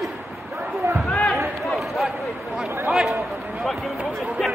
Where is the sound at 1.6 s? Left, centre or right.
Centre.